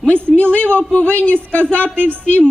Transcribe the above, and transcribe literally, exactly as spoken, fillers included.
Ми сміливо повинні сказати всім.